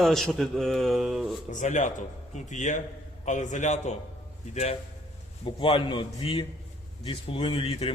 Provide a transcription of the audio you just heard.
Що ти? Залято тут є, але залято йде буквально 2-2,5 літри.